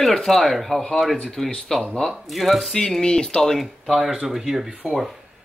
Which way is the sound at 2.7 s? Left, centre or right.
Centre.